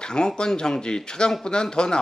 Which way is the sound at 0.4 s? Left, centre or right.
Centre.